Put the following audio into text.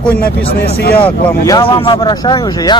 Написано, если я к вам Я вам обращаюсь уже, я.